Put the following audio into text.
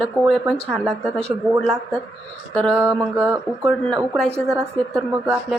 कोवळे पण छान लागतात, असे गोड लागतात. तर मग उकडायचे जर असले तर मग आपल्या.